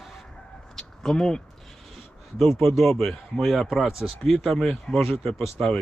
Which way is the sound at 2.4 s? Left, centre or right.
Centre.